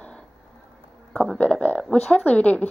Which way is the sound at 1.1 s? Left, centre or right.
Centre.